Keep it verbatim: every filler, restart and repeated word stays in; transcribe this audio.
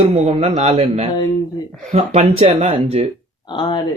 சதுர்முகம்னா நாலு என்ன? அஞ்சு. பஞ்சன்னா அஞ்சு. ஆறு.